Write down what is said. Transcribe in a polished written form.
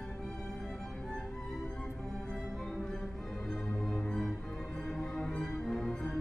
(no speech)